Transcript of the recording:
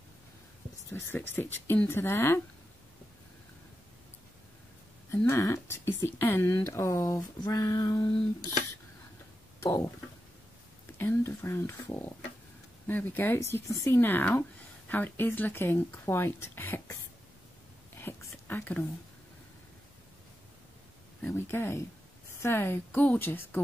Just do a slip stitch into there. And that is the end of round 4. The end of round 4. There we go. So you can see now how it is looking quite hexagonal. There we go. So gorgeous, gorgeous.